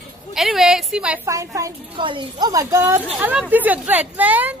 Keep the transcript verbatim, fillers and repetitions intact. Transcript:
Anyway, see my fine, fine colleagues. Oh my God, I love this your dread, man.